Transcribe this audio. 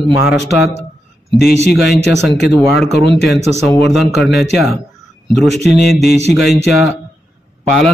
महाराष्ट्रात देशी गायींच्या संख्येत वाढ करून त्यांचं संवर्धन करण्याच्या दृष्टीने देशी गायींच्या पालन.